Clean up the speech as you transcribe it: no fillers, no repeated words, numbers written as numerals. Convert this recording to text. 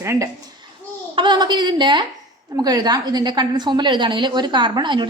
ഉണ്ട്. അപ്പോൾ നമുക്ക് എഴുതാം. ഇതിന്റെ കണ്ടൻസ് ഫോമിൽ എഴുതുകയാണെങ്കിൽ ഒരു കാർബൺ അതിനോട്.